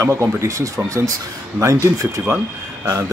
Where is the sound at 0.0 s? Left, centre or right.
Right.